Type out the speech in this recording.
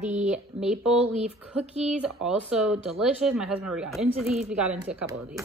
The maple leaf cookies, also delicious. My husband already got into these. We got into a couple of these.